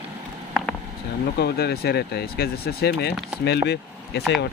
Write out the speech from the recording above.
अच्छा, हम लोग का उधर ऐसे रहता है, इसका जैसे सेम है, स्मेल भी ऐसा ही होता।